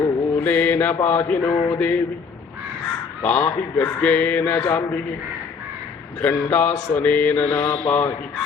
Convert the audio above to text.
ശൂലേന പാഹിനോ ദേവി പാഹി ഖഡ്ഗേന ചാംബികെ ഘണ്ടാസ്വനേന പാഹി.